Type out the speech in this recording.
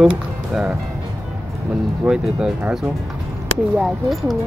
Xuống. À, mình quay từ từ thả xuống. Chiều dài thước luôn.